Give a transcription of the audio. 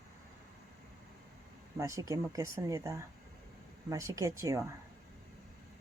맛있게 먹겠습니다. 맛있겠지요?